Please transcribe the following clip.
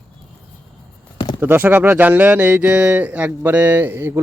তো দর্শক, আপনারা জানলেন এই যে একবারে এগুলো।